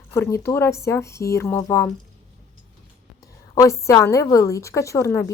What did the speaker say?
Фурнітура вся фірмова. Ось ця невеличка чорно.